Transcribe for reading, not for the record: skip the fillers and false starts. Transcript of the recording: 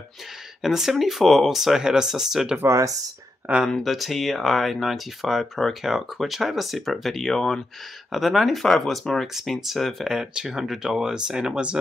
And the 74 also had a sister device, the TI-95 ProCalc, which I have a separate video on. The 95 was more expensive at $200, and it was